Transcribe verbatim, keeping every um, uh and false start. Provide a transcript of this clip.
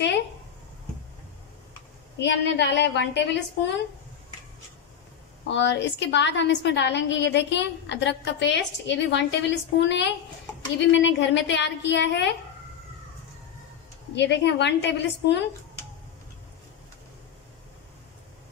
ये हमने डाला है one table spoon. और इसके बाद हम इसमें डालेंगे, ये देखें, अदरक का पेस्ट, ये भी one table spoon है। ये भी मैंने घर में तैयार किया है। ये देखें one table spoon.